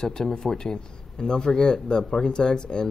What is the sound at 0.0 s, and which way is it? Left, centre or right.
Speech, left.